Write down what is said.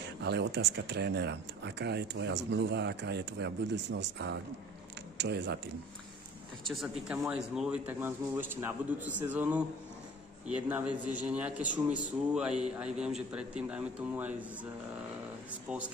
Ale otázka trénera. Aká je tvoja zmluva, aká je tvoja budúcnosť a čo je za tým? Tak čo sa týka mojej zmluvy, tak mám zmluvu ešte na budúcu sezónu. Jedna vec je, že nejaké šumy sú, aj viem, že predtým, dajme tomu aj z poľskej